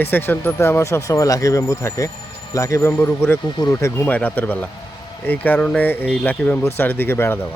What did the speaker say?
এই সেকশনটাতে আমার সবসময় লাকি ব্যাম্বু থাকে। লাকি ব্যাম্বুর উপরে কুকুর উঠে ঘুমায় রাতের বেলা, এই কারণে এই লাকি ব্যাম্বুর চারিদিকে বেড়া দেওয়া।